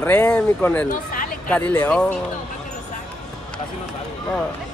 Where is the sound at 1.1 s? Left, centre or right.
Left.